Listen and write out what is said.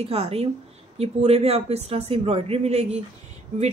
दिखा रही हूँ। ये पूरे भी आपको इस तरह से एम्ब्रॉयडरी मिलेगी।